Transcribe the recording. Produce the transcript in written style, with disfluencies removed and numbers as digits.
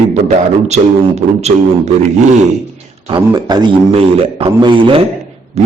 இப்படிப்பட்ட அருட்செல்வம் பொருட்செல்வம் பெருகி அது இம்மையில அம்மையில.